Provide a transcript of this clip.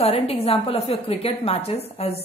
Current example of your cricket matches, as